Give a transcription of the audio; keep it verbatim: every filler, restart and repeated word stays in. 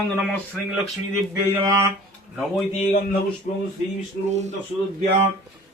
নমঃ শ্রী লক্ষ্মী দেব্যৈ নমঃ। নমৈতে গন্ধপুষ্পং শ্রী বিষ্ণুরূপ তৎসুদ্যা।